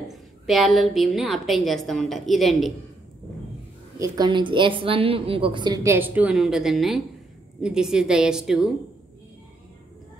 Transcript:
Parallel బీమ్ని obtain చేస్తామంట. ఇదండి. ఇక్కడ నుంచి S1, ఇంకొక స్లిట్ S2 అని ఉంటుందండి. This is the S2.